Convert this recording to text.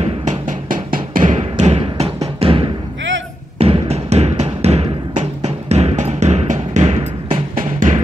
Kes!